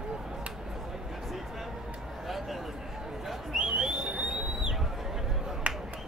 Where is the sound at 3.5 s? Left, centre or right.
Right.